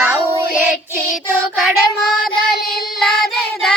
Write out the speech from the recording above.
ಅವು ಹೆಚ್ಚಿತು ಕಡೆ ಮೊದಲಿಲ್ಲದೆ.